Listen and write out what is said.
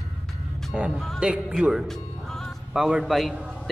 Ayan, Tech Pure. Powered by